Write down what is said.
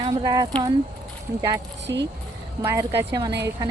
আমরা এখন যাচ্ছি মায়ের কাছে, মানে এখানে।